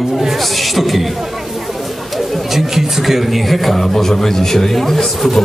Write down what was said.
Sztuki. Dzięki cukierni Heka możemy dzisiaj spróbować.